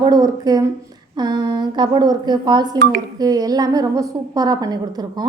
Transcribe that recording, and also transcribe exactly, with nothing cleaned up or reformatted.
Cupboard work cupboard work, false ceiling work எல்லாமே ரொம்ப சூப்பராக பண்ணி கொடுத்துருக்கோம்.